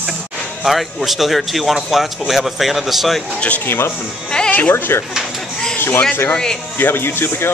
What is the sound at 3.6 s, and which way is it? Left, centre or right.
Speech, left.